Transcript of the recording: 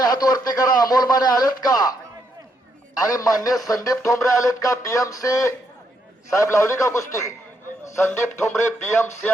हात वरती करा. अमोल माने आलेत का? आणि मान्य संदीप ठोंबरे आलेत का? बीएमसी साहेब, लावली का कुस्ती? संदीप ठोंबरे बीएमसी.